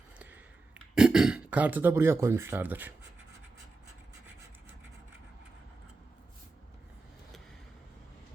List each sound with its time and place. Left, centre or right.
0.2 s throat clearing: centre